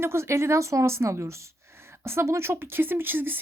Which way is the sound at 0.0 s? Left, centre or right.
Right.